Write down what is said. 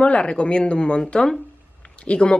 La recomiendo un montón. Y como